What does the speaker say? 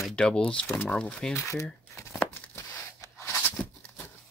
My doubles from Marvel Fanfare.